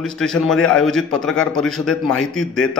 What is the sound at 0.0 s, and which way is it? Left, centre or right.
A man's voice, centre.